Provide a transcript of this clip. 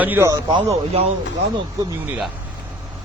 ကြီးတော့ဘောင်းစုံအယောင်ဘောင်းစုံကွတ်မြူးနေတာ။